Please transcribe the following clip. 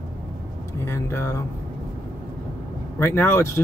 And right now it's